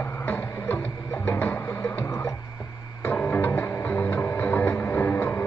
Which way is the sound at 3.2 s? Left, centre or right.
Left.